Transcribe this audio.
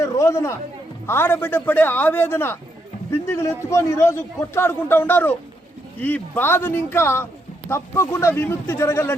రోదన, ఆడబిడ్డ పడే ఆవేదన బిందిగులు ఎత్తుకొని ఈరోజు కొట్లాడుకుంటా ఉన్నారు. ఈ బాధను ఇంకా తప్పకుండా విముక్తి జరగాలంటే.